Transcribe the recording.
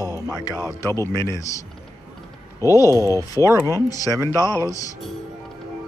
Oh my God, double minis. Oh, four of them, $7.